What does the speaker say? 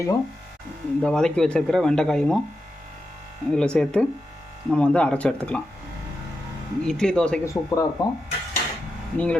இந்த வதக்கி வச்சுருக்கிற வெண்டைக்காயும் இதில் சேர்த்து நம்ம வந்து அரைச்சி எடுத்துக்கலாம். இட்லி தோசைக்கு சூப்பராக இருக்கும். நீங்களும்.